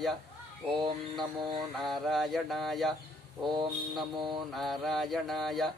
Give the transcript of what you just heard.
ఓం నమో నారాయణాయ. ఓం నమో నారాయణాయ.